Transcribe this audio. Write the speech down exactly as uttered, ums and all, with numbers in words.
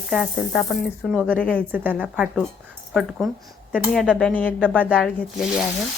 काय असेल तर आपण निसून वगैरे घ्यायचं त्याला फाटू फटकून. तर मी या डब्याने एक डबा डाळ घेतलेली आहे.